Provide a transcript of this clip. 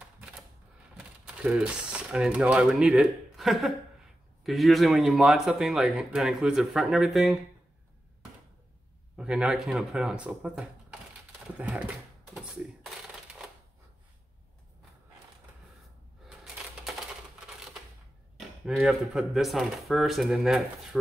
because I didn't know I would need it. Because usually when you mod something like that includes the front and everything. Okay, now I can't even put it on, so what the heck? Let's see. Maybe you have to put this on first and then that through.